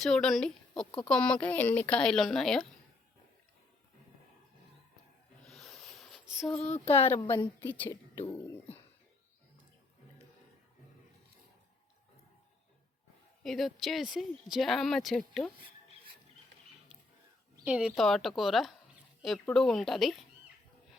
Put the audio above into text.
చూడండి ఒక్క కొమ్మకే ఎన్ని కాయలు ఉన్నాయో. సో కారబంతి చెట్టు. ఇది వచ్చేసి జామ చెట్టు. ఇది తోటకూర, ఎప్పుడూ ఉంటుంది.